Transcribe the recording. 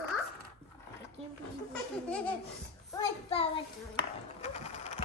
I can't believe you're doing this. What Baba doing?